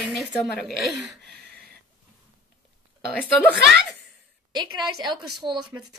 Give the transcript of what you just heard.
Nee, dan maar oké. Oh, is dat nog aan? Ik reis elke schooldag met de